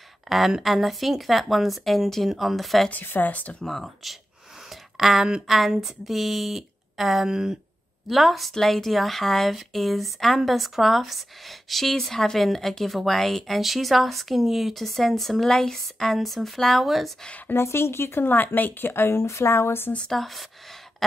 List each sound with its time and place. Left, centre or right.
0.3 s speech: centre
2.9 s speech: left
3.6 s speech: centre
4.6 s a sound: centre
5.5 s speech: centre
8.1 s speech: centre
17.6 s a woman's voice: left
19.2 s speech: left
20.1 s speech: centre